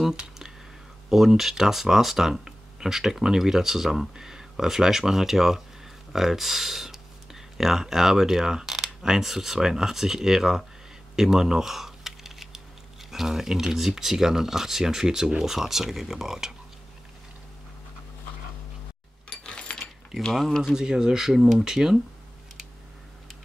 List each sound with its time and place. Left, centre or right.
1.1 s speech: centre
11.1 s a sound: centre
13.1 s speech: centre
19.2 s a sound: left
20.2 s speech: centre
20.7 s speech: centre